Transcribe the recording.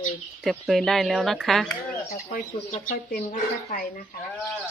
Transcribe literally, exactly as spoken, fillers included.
เปรียบเปรยได้แล้วนะคะ ค่อยๆฝึกค่อยๆเป็นค่อยๆไปนะคะ